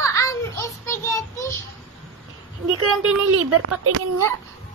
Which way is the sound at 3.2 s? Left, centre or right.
Right.